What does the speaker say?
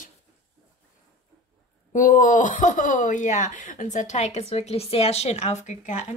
Oh, ja, unser Teig ist wirklich sehr schön aufgegangen.